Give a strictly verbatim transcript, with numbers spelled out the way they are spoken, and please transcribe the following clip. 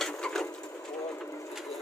(no speech)